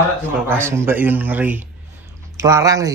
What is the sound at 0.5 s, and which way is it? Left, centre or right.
A man's voice, centre.